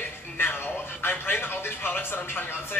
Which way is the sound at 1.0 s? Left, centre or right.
Left.